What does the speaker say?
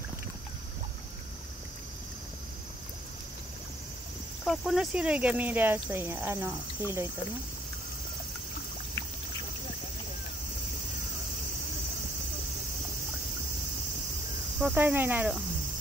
この種類が見やすい、黄色いとね。わかんないなる。